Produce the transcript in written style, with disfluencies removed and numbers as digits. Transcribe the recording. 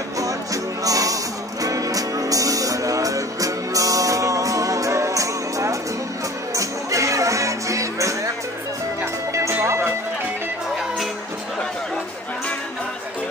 For too long, that I've been wrong.